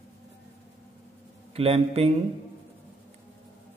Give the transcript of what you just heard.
Clamping.